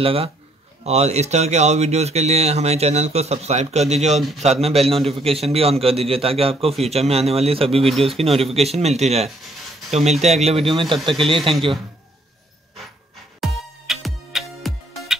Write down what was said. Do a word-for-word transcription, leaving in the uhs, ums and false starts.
लगा। और इस तरह के और वीडियोस के लिए हमारे चैनल को सब्सक्राइब कर दीजिए और साथ में बेल नोटिफिकेशन भी ऑन कर दीजिए ताकि आपको फ्यूचर में आने वाली सभी वीडियोस की नोटिफिकेशन मिलती जाए। तो मिलते हैं अगले वीडियो में, तब तक के लिए thank you.